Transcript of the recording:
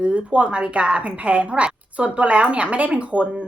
พวกนาฬิกาแพงๆเท่าไหร่ ส่วนตัวแล้วเนี่ยไม่ได้เป็นคน